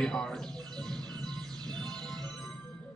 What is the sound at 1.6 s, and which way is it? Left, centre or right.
Music, right.